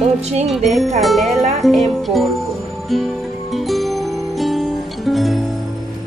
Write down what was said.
Un chin de canela en polvo.